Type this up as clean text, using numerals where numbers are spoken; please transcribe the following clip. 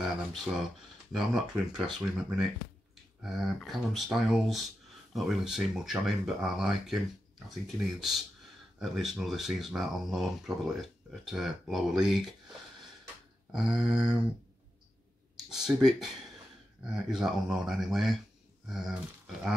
Them, so no, I'm not too impressed with him at the minute. Callum Styles, not really seen much on him, but I like him. I think he needs at least another season out on loan, probably at a lower league. Sibbick is out on loan anyway. At